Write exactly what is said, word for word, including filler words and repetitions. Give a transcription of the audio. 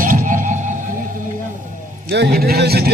ఒకటి.